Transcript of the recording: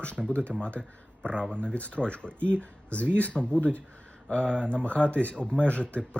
Не будете мати права на відстрочку. І, звісно, будуть намагатись обмежити.